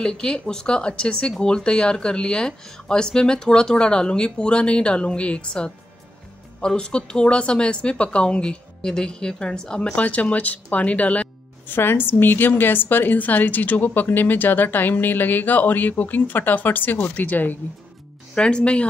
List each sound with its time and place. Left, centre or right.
0.0 s speech: centre
9.9 s speech: left
11.6 s a woman's voice: left
18.3 s speech: left